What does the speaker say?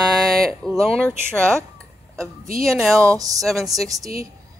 My loaner truck, a VNL 760.